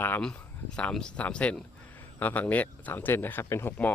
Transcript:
3 เส้น มาฝั่งนี้ 3 เส้นนะครับ เป็น 6 หม้อ